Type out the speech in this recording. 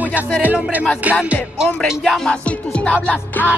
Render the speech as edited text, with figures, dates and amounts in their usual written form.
Voy a ser el hombre más grande, hombre en llamas, soy tus tablas.